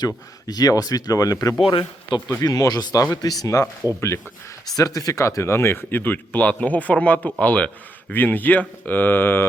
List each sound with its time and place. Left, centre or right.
0.4 s speech: left
1.7 s speech: left
2.4 s speech: left
4.7 s speech: left